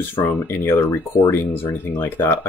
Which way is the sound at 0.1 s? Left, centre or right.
Left.